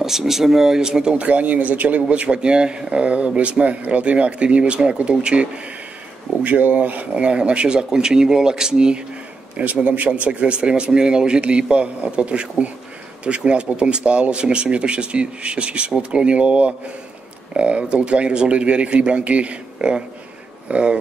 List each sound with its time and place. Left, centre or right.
0.0 s speech: centre
1.1 s speech: right
7.2 s speech: right
9.6 s speech: right